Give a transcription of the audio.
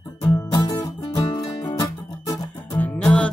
Another.